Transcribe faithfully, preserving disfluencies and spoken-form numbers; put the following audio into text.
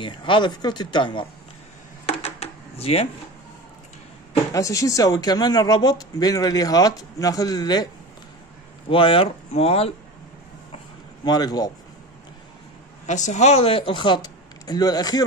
هذا فكرة ال timer. زين، هسه شو نسوي؟ كملنا الربط بين الريليهات، ناخذ له wire مال مال globe. هسه هذا الخط اللي هو الأخير.